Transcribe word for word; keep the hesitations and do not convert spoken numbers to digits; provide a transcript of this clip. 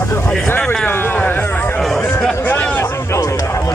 There we go. There we go.